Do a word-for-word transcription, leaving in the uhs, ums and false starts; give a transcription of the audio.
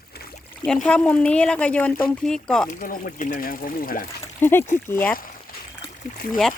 โยนเข้ามุมนี้แล้วก็โยนตรงที่เกาะ มึงก็ลงมากินอย่างของมึงขนาด ขี้เกียจขี้เกียจ